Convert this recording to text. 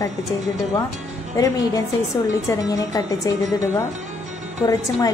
Cut ചെയ്തിടുക. ഒരു medium size ഉള്ളി ചെറുങ്ങനെ കട്ട് ചെയ്തിടുക. കുറച്ച്.